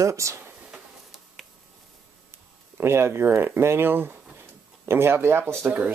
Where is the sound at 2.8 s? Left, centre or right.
Right.